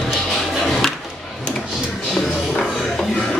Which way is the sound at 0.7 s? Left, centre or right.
Centre.